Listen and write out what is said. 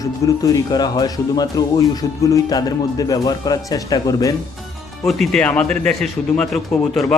ওষুধগুলো তৈরি করা হয় শুধুমাত্র ওই ওষুধগুলোই তাদের মধ্যে ব্যবহার করার চেষ্টা করবেন। অতীতে আমাদের দেশে শুধুমাত্র কবুতর বা